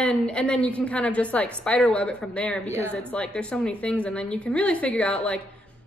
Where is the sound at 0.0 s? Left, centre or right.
Centre.